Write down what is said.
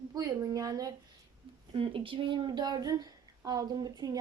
Bu yılın yani 2024'ün aldığım bütün